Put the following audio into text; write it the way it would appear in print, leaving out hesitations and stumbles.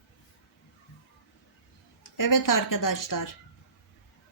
Evet arkadaşlar.